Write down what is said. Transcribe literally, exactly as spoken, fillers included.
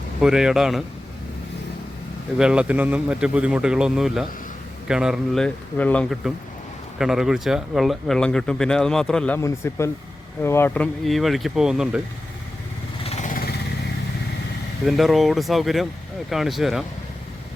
പുരയിടാണ്. വെള്ളത്തിനൊന്നും മറ്റ് ബുദ്ധിമുട്ടുകളൊന്നുമില്ല. കിണറിൽ വെള്ളം കിട്ടും. കിണർ കുഴിച്ചാൽ വെള്ളം വെള്ളം കിട്ടും. പിന്നെ അത് മാത്രമല്ല, മുനിസിപ്പൽ വാട്ടറും ഈ വഴിക്ക് പോകുന്നുണ്ട്. ഇതിന്റെ റോഡ് സൗകര്യം കാണിച്ചു തരാം.